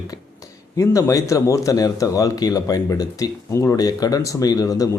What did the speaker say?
இந்த மைத்திர முகூர்த்த நேரத்தை வாழ்க்கையில் பயன்படுத்தி உங்களுடைய கடன் சுமையிலிருந்து.